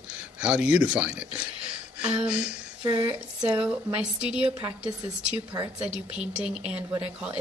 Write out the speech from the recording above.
How do you define it? So my studio practice is two parts. I do painting and what I call